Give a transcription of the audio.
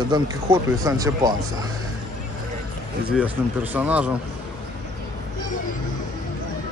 Дон Кихоту и Санчо Панса. Известным персонажем.